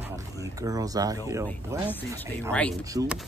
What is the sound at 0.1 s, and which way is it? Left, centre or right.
Speech, centre.